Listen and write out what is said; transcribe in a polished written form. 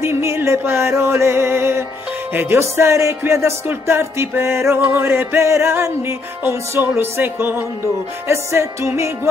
Di mille parole. Ed io starei qui ad ascoltarti per ore, per anni o un solo secondo. E se tu mi guardi.